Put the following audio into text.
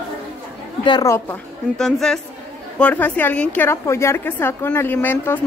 De ropa. Entonces, porfa, si alguien quiere apoyar, que sea con alimentos.